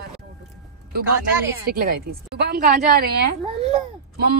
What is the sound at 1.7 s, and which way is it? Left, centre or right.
A woman's voice, right.